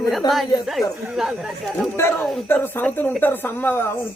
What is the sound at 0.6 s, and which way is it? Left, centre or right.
Speech, centre.